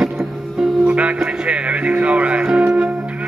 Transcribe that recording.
We're back in the chair, everything's alright.